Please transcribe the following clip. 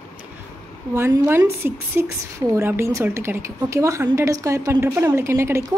11664 அப்படின்னு சொல்லிட்டு கிடைக்கும். ஓகேவா? 100 ஸ்கொயர் பண்ணுறப்ப நம்மளுக்கு என்ன கிடைக்கும்?